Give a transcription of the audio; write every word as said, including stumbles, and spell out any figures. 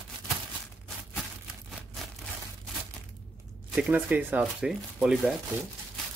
Thickness के हिसाब से पॉली बैग को।